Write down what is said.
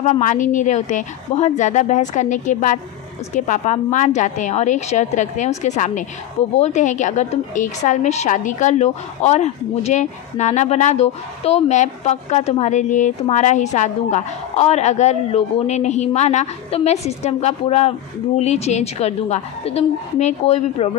मान ही नहीं रहे होते हैं। बहुत ज़्यादा बहस करने के बाद उसके पापा मान जाते हैं और एक शर्त रखते हैं उसके सामने। वो बोलते हैं कि अगर तुम एक साल में शादी कर लो और मुझे नाना बना दो तो मैं पक्का तुम्हारे लिए तुम्हारा ही साथ दूंगा, और अगर लोगों ने नहीं माना तो मैं सिस्टम का पूरा रूल ही चेंज कर दूंगा, तो तुम्हें कोई भी प्रॉब्लम।